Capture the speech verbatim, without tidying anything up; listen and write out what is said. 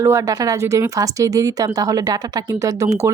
আলু আর ডাটাটা যদি আমি ফার্স্টেই দিয়ে দিতাম তাহলে ডাটাটা কিন্তু একদম গলে।